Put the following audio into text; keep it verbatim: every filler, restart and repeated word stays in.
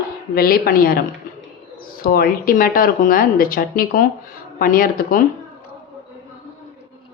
வெள்ளை பணியாரம். ஸோ அல்டிமேட்டாக இருக்குங்க இந்த சட்னிக்கும் பணியாரத்துக்கும்.